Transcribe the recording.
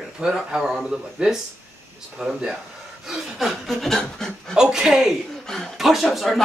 Gonna have our arms up like this. Just put them down. Okay! Push-ups are not.